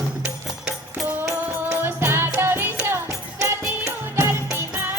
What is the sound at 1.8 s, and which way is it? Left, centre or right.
Music, right.